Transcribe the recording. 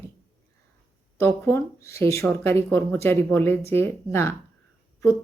তখন সেই সরকারি কর্মচারী বলে যে না।